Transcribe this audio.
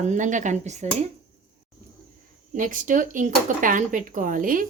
అందంగా కనిపిస్తుంది. నెక్స్ట్ ఇంకొక ప్యాన్ పెట్టుకోవాలి.